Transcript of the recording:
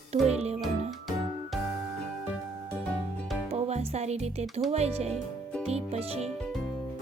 ધોઈ લેવાના. પૌવા સારી રીતે ધોવાઈ જાય તે પછી.